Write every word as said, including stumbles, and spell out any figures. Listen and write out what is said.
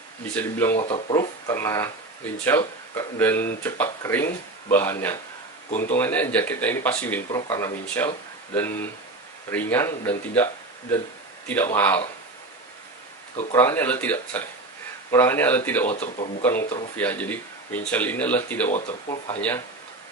Bisa dibilang waterproof karena windshell dan cepat kering bahannya. Keuntungannya jaketnya ini pasti windproof karena windshell dan ringan dan tidak dan tidak mahal. Kekurangannya adalah tidak, sorry. Kekurangannya adalah tidak waterproof, bukan waterproof ya. Jadi windshell ini adalah tidak waterproof, hanya.